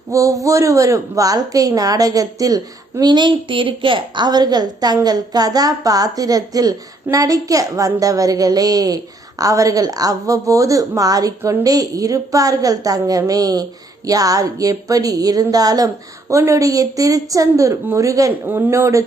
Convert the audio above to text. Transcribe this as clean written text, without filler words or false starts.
ஒவ்வொருவரும் வாழ்க்கை நாடகத்தில் வினை தீர்க்க அவர்கள் தங்கள் கதாபாத்திரத்தில் நடிக்க வந்தவர்களே. அவர்கள் அவ்வப்போது மாறிக்கொண்டே இருப்பார்கள் தங்கமே. யார் எப்படி இருந்தாலும் உன்னுடைய திருச்செந்தூர் முருகன் உன்னோடு.